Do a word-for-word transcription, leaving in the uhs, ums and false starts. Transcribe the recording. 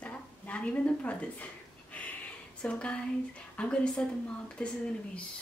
That. Not even the brothers. So guys, I'm gonna set them up. This is gonna be